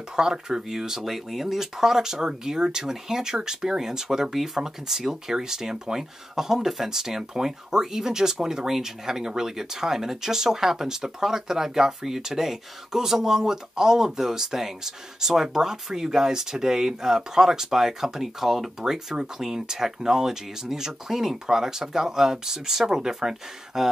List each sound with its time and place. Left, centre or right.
0.1 s speech: centre
5.1 s speech: right